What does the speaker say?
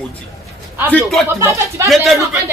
Maudit. Si toi, tu m'as... Je t'ai loupé.